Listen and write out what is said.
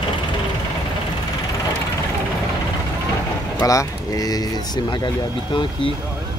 Voilà, et c'est Magalie Habitant qui.